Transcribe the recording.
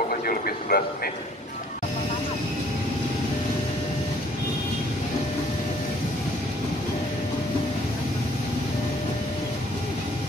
7 lebih 11 menit.